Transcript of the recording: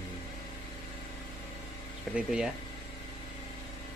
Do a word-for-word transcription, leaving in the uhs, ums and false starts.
Seperti itu ya.